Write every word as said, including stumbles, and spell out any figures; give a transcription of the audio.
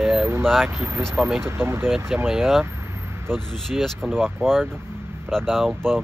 É, o N A C principalmente eu tomo durante a manhã, todos os dias quando eu acordo, para dar um pump.